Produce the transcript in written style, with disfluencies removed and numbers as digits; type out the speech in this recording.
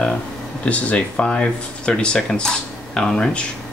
This is a 5/32 Allen wrench.